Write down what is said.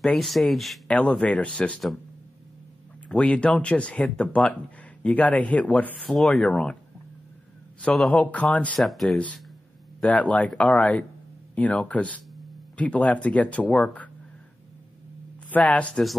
Space age elevator system where you don't just hit the button. You got to hit what floor you're on. So the whole concept is that, like, all right, you know, because people have to get to work fast as